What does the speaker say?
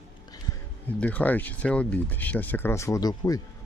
Віддихаючи, це обід. Зараз якраз водопой.